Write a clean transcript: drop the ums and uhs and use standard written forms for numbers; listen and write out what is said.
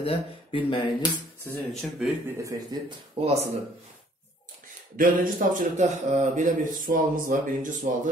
Də bilməyiniz sizin üçün böyük bir effekti olasıdır. Dördüncü tapşırıqda belə bir sualımız var. Birinci sualdır.